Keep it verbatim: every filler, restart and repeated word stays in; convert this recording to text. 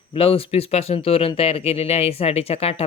Blouse पीसपासून तोरण तयार केलेले आहे. साडीच्या काठा.